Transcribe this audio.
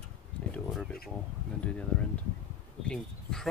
Just need to order a bit more and then do the other end. Looking